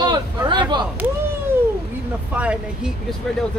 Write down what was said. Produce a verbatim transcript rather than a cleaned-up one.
Forever. Woo! Even the fire and the heat. We just read there was